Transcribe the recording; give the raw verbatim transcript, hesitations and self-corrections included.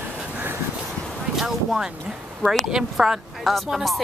L one, right in front of the mall.